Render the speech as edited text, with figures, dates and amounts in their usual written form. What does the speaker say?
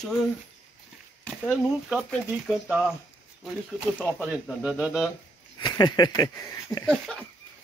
Eu nunca aprendi a cantar. Por isso que eu tô só fazendo. Dan, dan, dan, dan.